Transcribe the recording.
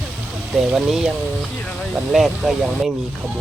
แต่วันนี้ยัง วันแรกก็ยังไม่มีขบ